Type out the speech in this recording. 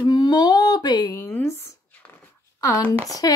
More beans and